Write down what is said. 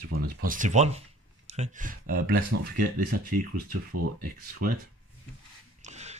1 is positive 1. Okay. But let's not forget this actually equals to 4x squared.